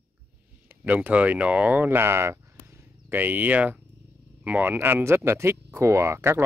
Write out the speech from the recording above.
Đồng thời nó là cái món ăn rất là thích của các loài.